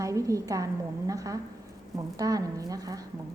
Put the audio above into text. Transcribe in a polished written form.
วิธีการหมุนนะคะ หมุนก้านอย่างนี้นะคะ หมุน